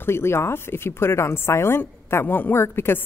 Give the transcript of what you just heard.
Completely off. If you put it on silent, that won't work because